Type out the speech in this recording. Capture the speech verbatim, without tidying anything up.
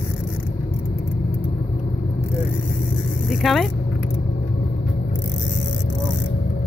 Okay. Is he coming? No.